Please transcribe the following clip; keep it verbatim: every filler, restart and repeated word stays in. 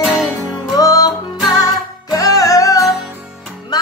Oh, my girl.